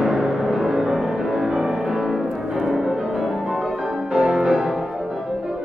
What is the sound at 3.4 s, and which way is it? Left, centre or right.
Music, centre.